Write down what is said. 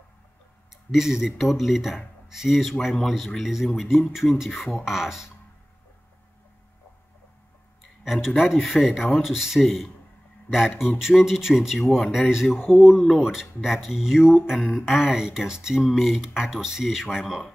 This is the third letter CHYMall is releasing within 24 hours. And to that effect, I want to say that in 2021, there is a whole lot that you and I can still make out of CHYMall.